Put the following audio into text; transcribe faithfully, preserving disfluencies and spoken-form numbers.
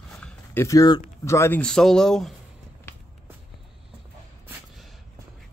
If you're driving solo,